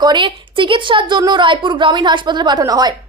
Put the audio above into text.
করে চিকিৎসার জন্য রায়পুর গ্রামীণ হাসপাতালে পাঠানো হয়।